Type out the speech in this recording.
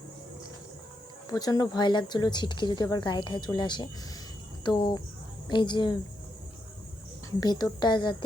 প্রচণ্ড ভয় লাগছিলো ছিটকে যদি আবার গায়ে ঠায়ে চলে আসে। তো এই যে ভেতরটা যাতে।